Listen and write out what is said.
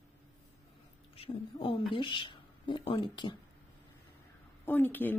Şöyle 11 ve 12. 12.